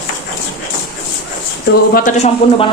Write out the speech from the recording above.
তো ভর্তাটা সম্পূর্ণ বানানো।